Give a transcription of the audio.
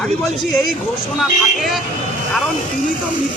আমি বলছি এই ঘোষণা থাকে কারণ তিনি তো।